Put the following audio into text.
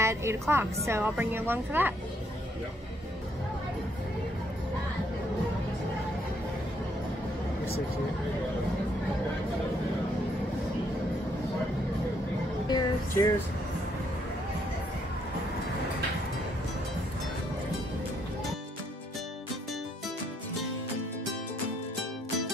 At 8 o'clock, so I'll bring you along for that. You're so cute. Cheers. Cheers.